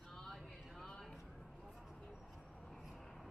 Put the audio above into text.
Rồi, rồi.